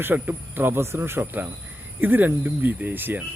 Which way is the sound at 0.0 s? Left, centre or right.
Right.